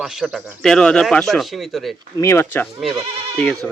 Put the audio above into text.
500 টাকা। 13,500। একবার সীমিত রেট। মেয়ে বাচ্চা। মেয়ে বাচ্চা। ঠিক আছে।